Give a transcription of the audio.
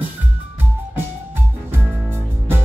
(no speech)